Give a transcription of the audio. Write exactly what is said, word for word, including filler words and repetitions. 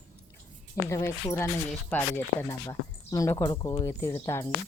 ఇంట్లో పోయి కూర చేసి పాడు చేస్తాను అబ్బా. ముండ కొడుకు తిడతాండు.